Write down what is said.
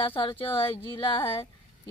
सरचो है, जिला है।